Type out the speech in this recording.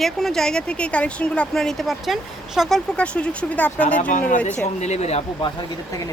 যে কোনো জায়গা থেকে এই কালেকশনগুলো আপনারা নিতে পারছেন। সকল প্রকার সুযোগ সুবিধা আপনাদের জন্য রয়েছে। হোম ডেলিভারি আপু, বাসার গেটের থেকে।